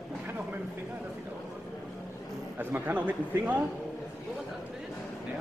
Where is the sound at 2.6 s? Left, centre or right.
Right.